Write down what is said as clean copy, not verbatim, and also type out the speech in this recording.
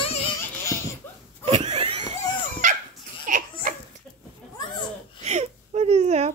What is happening?